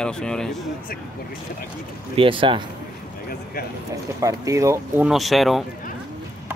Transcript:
Señores. Empieza este partido 1-0.